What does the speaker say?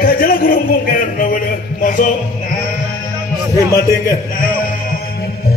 Ka jalakɔrɔ kun kɛ na wele mɔzɔn Sirima denkɛ.